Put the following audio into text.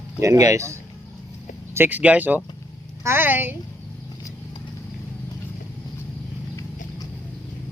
Yan guys. Six guys oh. Hi!